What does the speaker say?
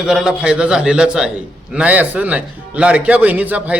उमेदवाराला फायदा झालेलाच आहे, नाही असं नाही. लाडक्या बहिणीचा फायदा.